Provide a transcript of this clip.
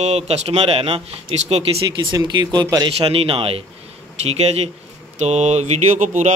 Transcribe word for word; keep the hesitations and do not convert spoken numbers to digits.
Customer है ना, इसको किसी किस्म की कोई परेशानी ना आए। ठीक है जी, तो वीडियो को पूरा।